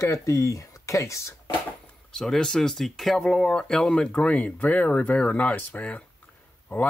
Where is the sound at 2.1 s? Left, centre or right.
Centre.